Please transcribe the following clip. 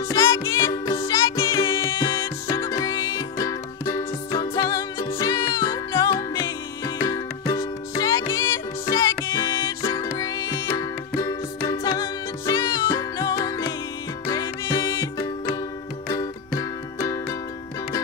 Shake it, sugar free. Just don't tell him that you know me. Shake it, sugar free. Just don't tell him that you know me, baby.